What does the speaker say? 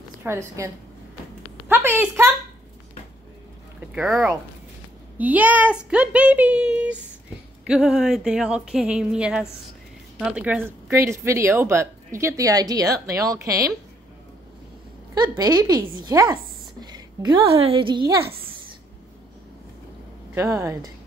Let's try this again. Puppies, come! Good girl. Yes, good babies. Good, they all came, yes. Not the greatest video, but you get the idea. They all came. Good babies, yes. Good, yes. Good.